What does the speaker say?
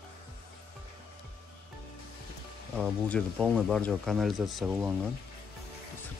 Бул жерде полный бар жогу канализация уланган.